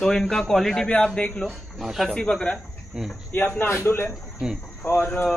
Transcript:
तो इनका क्वालिटी भी आप देख लो, खस्सी बकरा है। ये अपना अंडुल है। और।